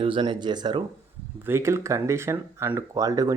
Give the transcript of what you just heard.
Use అనేది చేశారు. Vehicle condition and quality గురించి.